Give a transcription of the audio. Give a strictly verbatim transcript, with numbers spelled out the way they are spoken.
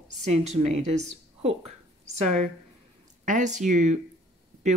centimeters hook. So as you